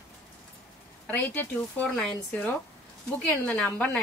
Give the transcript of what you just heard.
Rate 2490. Book ചെയ്യുന്ന number.